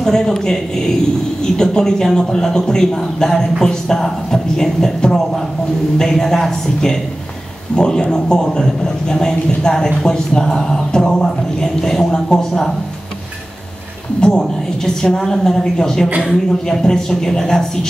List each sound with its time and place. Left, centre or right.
0.0 s speech: centre
14.2 s speech: centre